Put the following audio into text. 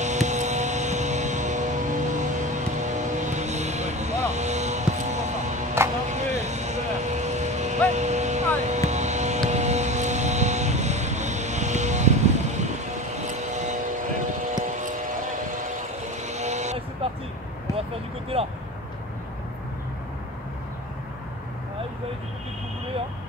Voilà. Bien joué, super. Ouais, allez. Allez, c'est parti. On va faire du côté là. Allez, vous allez du côté que vous voulez, hein.